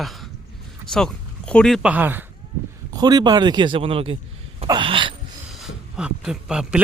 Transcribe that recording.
চাওক, খৰিৰ পাহাৰ, খৰিৰ পাহাৰ দেখি আছে আপোনালোকে। বাপৰে বাপ।